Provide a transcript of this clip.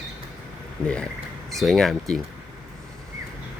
เนี่ยสวยงามจริง